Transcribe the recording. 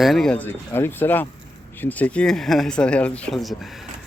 Yeni gelecek. Aleykümselam. Şimdi çekeyim sana yardımcı olacağım.